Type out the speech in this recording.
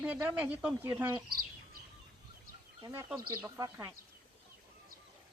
เฮ็ดเด้อแม่ที่ต้มจืดให้ เดี๋ยวแม่ต้มจืดบักฟักให้